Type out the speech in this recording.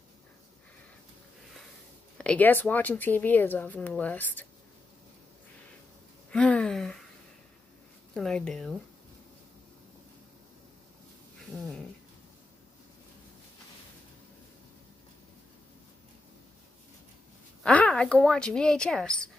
I guess watching TV is off the list. Can I do? Aha, I can watch VHS.